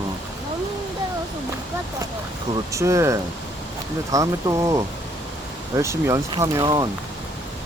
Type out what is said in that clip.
너무 힘들어서 못 갔잖아. 그렇지. 근데 다음에 또 열심히 연습하면.